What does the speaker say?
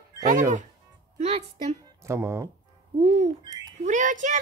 Oynayalım. Bunu açtım. Tamam. Burayı açıyorum.